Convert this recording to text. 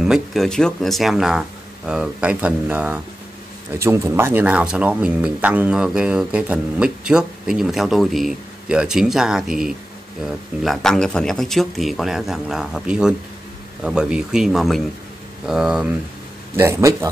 Mic trước xem là cái phần trung, phần bass như nào, sau đó mình tăng cái phần mic trước. Thế nhưng mà theo tôi thì chính ra thì là tăng cái phần effect trước thì có lẽ rằng là hợp lý hơn, bởi vì khi mà mình để mic ở.